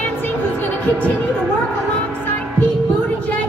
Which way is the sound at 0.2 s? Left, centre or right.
Left.